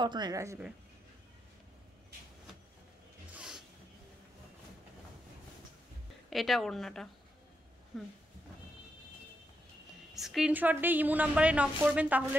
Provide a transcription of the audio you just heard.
কটনের আসবে। এটা ওড়নাটা। স্ক্রিনশট দিয়ে ইমো নাম্বারে নক করবেন, তাহলে।